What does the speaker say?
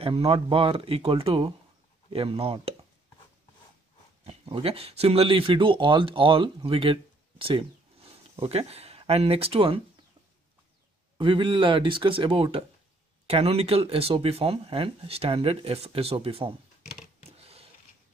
M naught bar equal to M naught. Okay, similarly if you do all we get same. Okay, and next one we will discuss about canonical SOP form and standard SOP form.